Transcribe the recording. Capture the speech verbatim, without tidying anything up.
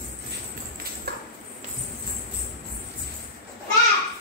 Ba.